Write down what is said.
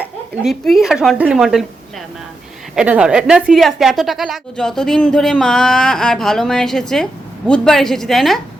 লিপি আর সন্টালি মন্টালি। এটা ধর, না সিরিয়াস, এত টাকা লাগবে। যতদিন ধরে মা আর ভালো মা এসেছে, বুধবার এসেছে তাই না?